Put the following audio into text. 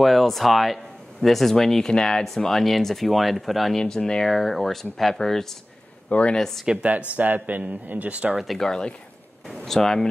Oil's hot. This is when you can add some onions if you wanted to put onions in there or some peppers, but we're going to skip that step and just start with the garlic. So I'm